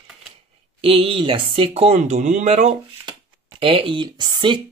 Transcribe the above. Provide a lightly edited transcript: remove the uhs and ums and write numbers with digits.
E il secondo numero è il